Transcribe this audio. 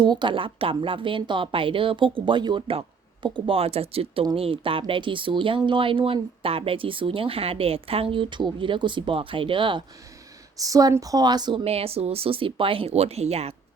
สูก็รับกรรมรับเวรต่อไปเด้อ พวกกูบ่หยุดดอก พวกกูบ่ออกจากจุดตรงนี้ ตราบใดที่สูยังลอยนวล ตราบใดที่สูยังหาแดกทางยูทูบอยู่เด้อ กูสิบอกให้เด้อ ส่วนพ่อสูแม่สู สูสิปล่อยให้อดให้อยาก